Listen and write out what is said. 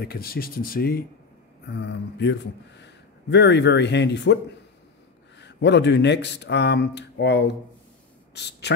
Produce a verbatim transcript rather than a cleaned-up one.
The consistency, um, beautiful. Very, very handy foot. What I'll do next, um, I'll change.